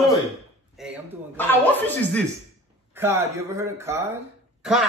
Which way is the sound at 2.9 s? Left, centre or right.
Centre.